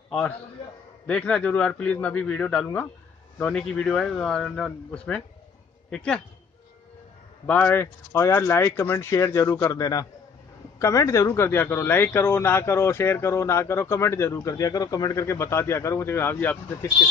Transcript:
और देखना जरूर यार प्लीज़, मैं अभी वीडियो डालूंगा, धोनी की वीडियो है उसमें, ठीक है, बाय। और यार like comment share जरूर कर देना, कमेंट जरूर कर दिया करो, लाइक करो ना करो, शेयर करो ना करो, कमेंट जरूर कर दिया करो, कमेंट करके बता दिया करो मुझे हाँ जी आप किस किस।